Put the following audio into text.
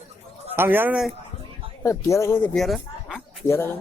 আমি জানো না। পেয়ারা করেছে, পেয়ারা পেয়ারা।